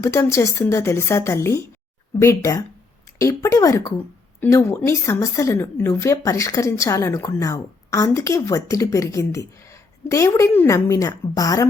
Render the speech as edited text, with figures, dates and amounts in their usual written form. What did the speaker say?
అద్భుతం చేస్తుందో తెలుసా తల్లి? బిడ్డ, ఇప్పటి వరకు నువ్వు నీ సమస్యలను నువ్వే పరిష్కరించాలనుకున్నావు. అందుకే ఒత్తిడి పెరిగింది. దేవుడిని నమ్మిన భారం.